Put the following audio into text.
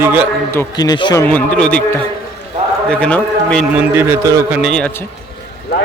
দক্ষিণেশ্বর মন্দির ওদিকটা দেখে নাও, মেইন মন্দির ভেতরে ওখানেই আছে।